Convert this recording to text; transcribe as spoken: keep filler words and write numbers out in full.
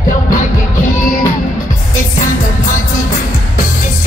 Don't pipe your kid. It's time to party. It's